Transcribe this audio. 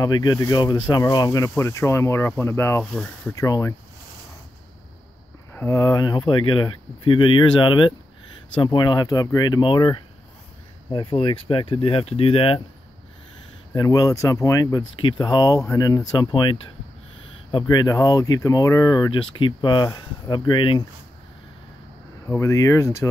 I'll be good to go over the summer. Oh, I'm going to put a trolling motor up on the bow for trolling. And hopefully I get a few good years out of it. At some point I'll have to upgrade the motor. I fully expected to have to do that, and will at some point, but keep the hull, and then at some point upgrade the hull and keep the motor, or just keep upgrading over the years until